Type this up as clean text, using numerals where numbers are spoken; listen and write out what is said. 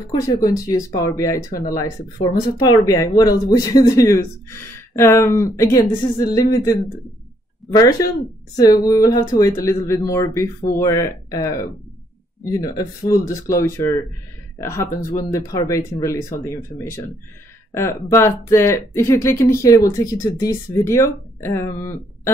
Of course, you're going to use Power BI to analyze the performance of Power BI. What else would you use? Again, this is a limited version, so we will have to wait a little bit more before a full disclosure happens when the Power BI team release all the information. But if you click in here, it will take you to this video.